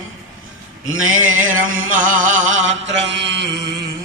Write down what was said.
നേരം മാത്രം.